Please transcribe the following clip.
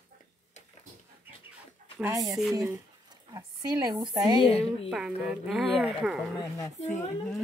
Ay, así. Así le gusta a ella. Bien panal. Comerla así.